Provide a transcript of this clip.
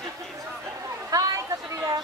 Hi, Catharina.